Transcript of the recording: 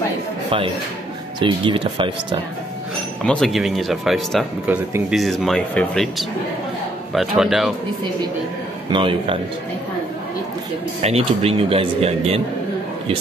5. 5. So you give it a 5 star. Yeah. I'm also giving it a 5 star because I think this is my favorite. But wadau, I will eat this every day. No, you can't. I can eat this every day. I need to bring you guys here again. You